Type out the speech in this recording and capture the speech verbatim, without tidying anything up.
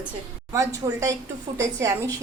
আমার ঝোলটা একটু ফুটেছে, আমি।